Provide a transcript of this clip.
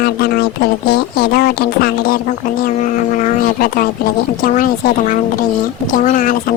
ஆகிறதுக்கான வாய்ப்பு இருக்குது. ஏதோ ஒரு டென்ஷன் ஆல்ரெடியாக இருக்கும். குழந்தை மூலமாக ஏற்படுத்த வாய்ப்பு இருக்குது. முக்கியமான விஷயத்தை மறந்துடுவீங்க. முக்கியமான ஆளை.